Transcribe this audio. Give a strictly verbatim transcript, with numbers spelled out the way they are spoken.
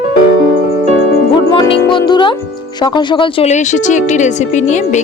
Good morning বন্ধুরা, সকাল সকাল চলে এসেছি একটি রেসিপি নিয়ে।